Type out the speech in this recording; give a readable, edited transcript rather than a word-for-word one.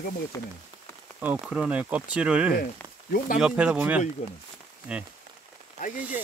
먹었잖아요. 그러네. 껍질을 네. 요 옆에서 보면 이거는. 예. 아, 이게 이제.